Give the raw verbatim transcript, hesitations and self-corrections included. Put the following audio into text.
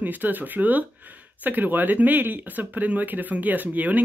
I stedet for fløde. Så kan du røre lidt mel i, og så på den måde kan det fungere som jævning.